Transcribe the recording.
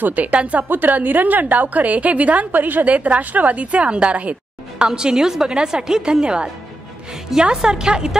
होते. त्यांचा पुत्र निरंजन डावखरे हे विधान परिषदेत राष्ट्रवादीचे आमदार आहेत. आमची न्यूज बघण्यासाठी धन्यवाद. यासारख्या इतर